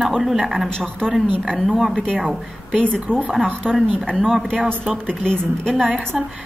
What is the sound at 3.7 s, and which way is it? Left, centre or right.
Speech, right.